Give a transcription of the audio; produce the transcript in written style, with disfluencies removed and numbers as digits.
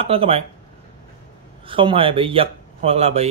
Đó các bạn, không hề bị giật hoặc là bị.